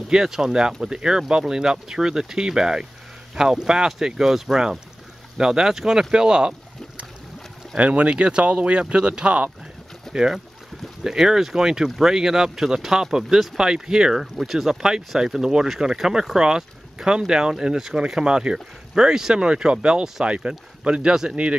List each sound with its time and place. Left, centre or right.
0.1 s speech: centre
7.7 s speech: right
10.1 s speech: centre